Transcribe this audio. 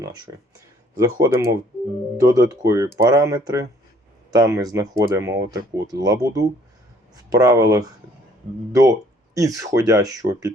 Нашої. Заходимо в додаткові параметри. Там ми знаходимо отаку от лабуду. В правилах до исходящего.